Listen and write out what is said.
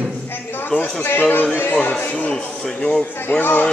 Entonces Pedro dijo a Jesús: Señor, bueno.